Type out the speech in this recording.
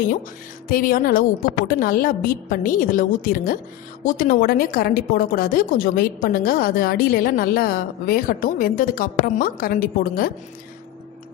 தேவையான அளவு உப்பு போட்டு நல்லா பீட் பண்ணி இதில் ஊற்றிருங்க. ஊற்றின உடனே கரண்டி போடக்கூடாது, கொஞ்சம் வெயிட் பண்ணுங்கள். அது அடியிலெல்லாம் நல்லா வேகட்டும். வெந்ததுக்கு அப்புறமா கரண்டி போடுங்க.